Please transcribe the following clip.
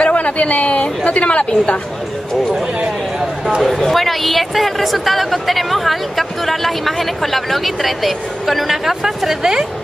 Pero bueno, no tiene mala pinta. Bueno, y este es el resultado que obtenemos al capturar las imágenes con la Bloggie 3D, con unas gafas 3D.